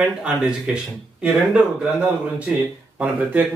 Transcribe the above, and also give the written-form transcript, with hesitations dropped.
And education ఈ రెండు గ్రంథాల గురించి మనం ప్రత్యేకంగా.